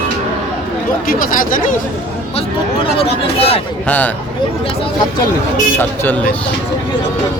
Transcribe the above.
কি কথা জানিস? হ্যাঁ, 47। 47।